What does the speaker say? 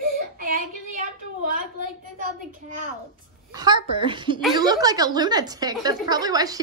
I actually have to walk like this on the couch. Harper, you look like a lunatic. That's probably why she